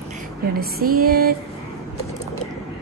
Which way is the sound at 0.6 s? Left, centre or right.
Right.